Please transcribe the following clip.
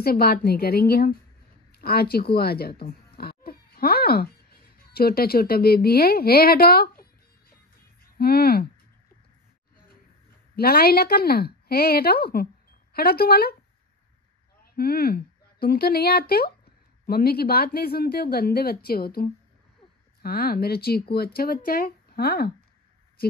से बात नहीं करेंगे हम। आ चीकू आ जाओ तुम। हाँ छोटा छोटा बेबी है। हे हटो। लड़ाई ना करना। हे हटो हटो तुम अलग। तुम तो नहीं आते हो, मम्मी की बात नहीं सुनते हो, गंदे बच्चे हो तुम। हाँ मेरा चीकू अच्छा बच्चा है। हाँ।